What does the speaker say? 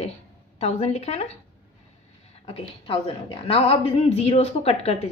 1000 लिखा है ना, ओके 1000 हो गया। नाउ अब इन जीरोस को कट करते।